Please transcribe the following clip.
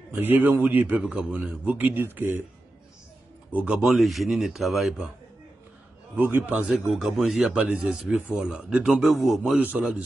Mais je viens vous dire, peuple gabonais, vous qui dites que au Gabon, les génies ne travaillent pas. Vous qui pensez qu'au Gabon, ici, il n'y a pas des esprits forts là. Détrompez-vous, moi je suis là.